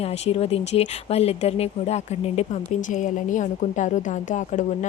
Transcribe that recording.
ఆశీర్వదించి వాళ్ళిద్దరినీ కూడా అక్కడి నుండి పంపించేయాలని అనుకుంటారు. దాంతో అక్కడ ఉన్న.